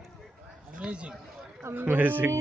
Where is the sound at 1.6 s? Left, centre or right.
Right.